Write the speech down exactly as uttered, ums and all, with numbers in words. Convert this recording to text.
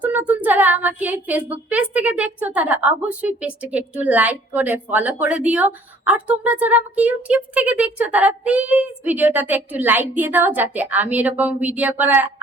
নতুন নতুন যারা আমাকে ফেসবুক পেজ থেকে দেখছো, তারা অবশ্যই পেজটাকে একটু লাইক করে ফলো করে দিও। আর তোমরা যারা আমাকে ইউটিউব থেকে দেখছো, তারা প্লিজ ভিডিওটাতে একটু লাইক দিয়ে দাও, যাতে আমি এরকম ভিডিও করার।